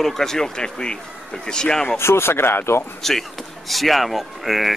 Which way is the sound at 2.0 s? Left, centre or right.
Left.